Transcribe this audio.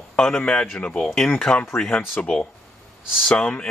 Unimaginable, incomprehensible. Some